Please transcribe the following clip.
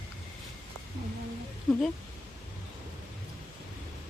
Hindi.